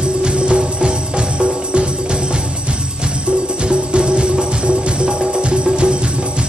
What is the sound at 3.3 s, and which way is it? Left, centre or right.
Music, right.